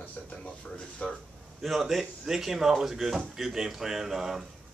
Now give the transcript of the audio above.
Set them up for a good start. You know, they came out with a good game plan.